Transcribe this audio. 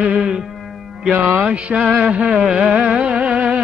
क्या शह है।